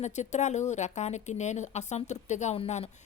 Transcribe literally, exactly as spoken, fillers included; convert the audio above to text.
చిత్రాలు రకానికి నేను అసంతృప్తిగా ఉన్నాను.